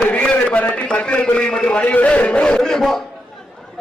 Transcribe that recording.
வீரரை பாராட்டி பத்திரப்பதிவு மற்றும் அனைவரும். வெளியே போ.